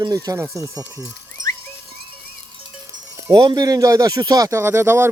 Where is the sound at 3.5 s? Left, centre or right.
Right.